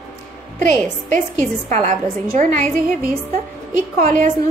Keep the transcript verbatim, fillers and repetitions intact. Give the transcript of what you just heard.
três. Pesquise as palavras em jornais e revista e cole-as nos